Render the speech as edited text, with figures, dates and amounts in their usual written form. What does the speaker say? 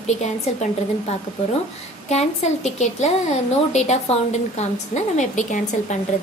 எப்படி கேன்சல் பண்ணுறதுன்னு பார்க்க போகிறோம். கேன்சல் டிக்கெட்டில் நோ டேட்டா ஃபவுண்டுன்னு காமிச்சுன்னா நம்ம எப்படி கேன்சல் பண்ணுறது?